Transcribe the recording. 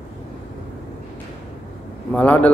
Malah.